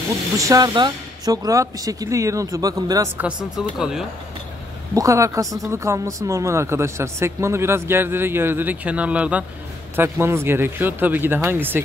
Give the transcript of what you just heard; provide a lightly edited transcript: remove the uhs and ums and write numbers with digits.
Bu dışarıda çok rahat bir şekilde yerini tutuyor. Bakın biraz kasıntılı kalıyor. Bu kadar kasıntılı kalması normal arkadaşlar. Sekmanı biraz gerdire gerdire kenarlardan takmanız gerekiyor. Tabii ki de hangi